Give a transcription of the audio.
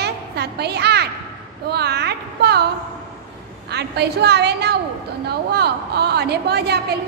7 પછી 8, તો 8 બ. 8 પછી શું આવે? 9, તો 9 અ. અ અને બ જ આપેલું.